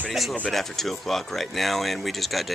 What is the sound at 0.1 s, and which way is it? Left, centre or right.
Speech, centre.